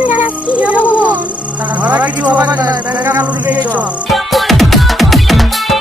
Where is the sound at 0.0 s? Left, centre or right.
Right.